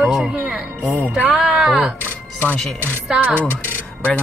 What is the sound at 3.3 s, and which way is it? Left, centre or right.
Speech, left.